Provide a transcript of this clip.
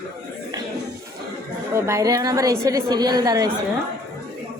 ও বাইরে এখন আবার এই সাইডে সিরিয়াল দাঁড়াইছে, হ্যাঁ?